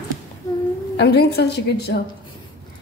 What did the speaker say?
I'm doing such a good job.